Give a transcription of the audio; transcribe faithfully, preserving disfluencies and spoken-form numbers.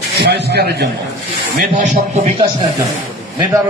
সংস্কারের জন্য, মেধা সত্ত্ব বিকাশের জন্য, মেধার।